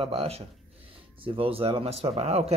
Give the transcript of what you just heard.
Baixo. Você vai usar ela mais para baixo. Ah, eu quero